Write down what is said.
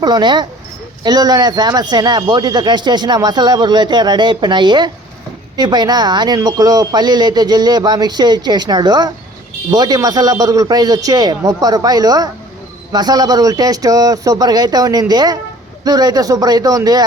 నెల్లూరులోనే famous అయిన బోటితో crush చేసిన మసాలా బొరుగులు అయితే రెడీ అయిపోయినాయి. ఈ పైన ఆనియన్ ముక్కలు, పల్లీలు అయితే జల్లి బాగా మిక్స్ చేసినాడు. బోటి మసాలా బొరుగుల ప్రైస్ వచ్చి 30 రూపాయలు. మసాలా బొరుగుల టేస్ట్ సూపర్గా అయితే ఉండింది. నెల్లూరు అయితే సూపర్ అయితే ఉంది.